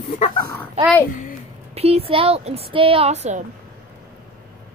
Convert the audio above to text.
Alright, peace out and stay awesome.